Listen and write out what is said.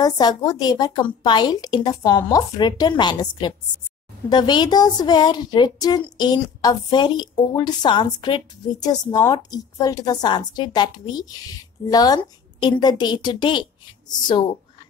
Ago they were compiled in the form of written manuscripts. The Vedas were written in a very old Sanskrit, which is not equal to the Sanskrit that we learn in the day-to-day. So